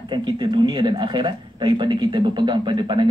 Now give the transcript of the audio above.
Kita dunia dan akhirat daripada kita berpegang pada pandangan.